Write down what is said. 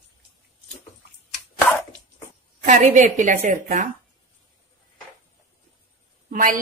കറിവേപ്പില ചേർക്കാം.